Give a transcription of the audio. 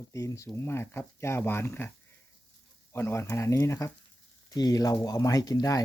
ตีนสูงมากครับหญ้าหวานค่ะ อ่อนๆขนาดนี้นะครับ ที่เราเอามาให้กินได้